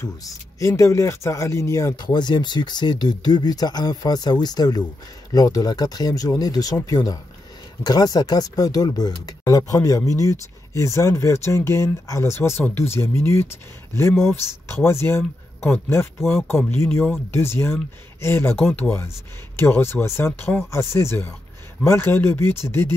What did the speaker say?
Tous. Anderlecht a aligné un troisième succès de 2-1 face à Westerlo lors de la quatrième journée de championnat. Grâce à Kasper Dolberg à la première minute et Zan Vertonghen à la 72e minute, les Mauves, troisième, comptent 9 points comme l'Union, deuxième, et la Gantoise qui reçoit Saint-Trond à 16h. Malgré le but d'Eddie